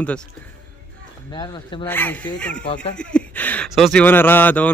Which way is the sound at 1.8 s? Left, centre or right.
Centre.